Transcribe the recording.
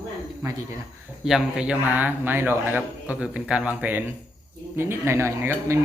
ไม่ดีเดี๋ยวนะยำไก่เยี่ยวม้าไม้หลอกนะครับ ก็คือเป็นการวางแผน นิดๆหน่อยๆนะครับไม่